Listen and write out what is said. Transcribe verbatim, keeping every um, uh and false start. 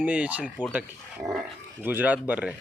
వేసింది పూటకి గుజరాత్ బర్రె.